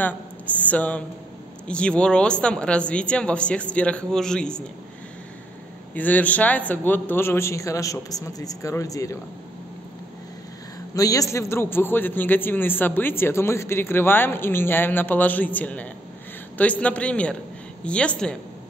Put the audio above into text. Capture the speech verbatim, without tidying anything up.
С его ростом, развитием во всех сферах его жизни. И завершается год тоже очень хорошо. Посмотрите, король дерева. Но если вдруг выходят негативные события, то мы их перекрываем и меняем на положительные. То есть, например, если